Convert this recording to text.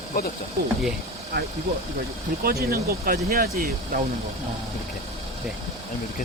꺼졌죠. 예. 아, 이거 불 꺼지는 것까지 해야지 나오는 거. 아, 이렇게. 네. 아니면 이렇게.